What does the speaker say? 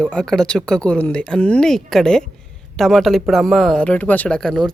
అక్కడ చుక్క కూర ఉంది, అన్నీ ఇక్కడే. టమాటాలు ఇప్పుడు అమ్మ రొట్టె పచ్చడి అక్కడ నూరు.